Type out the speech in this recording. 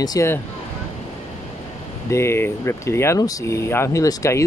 De reptilianos y ángeles caídos.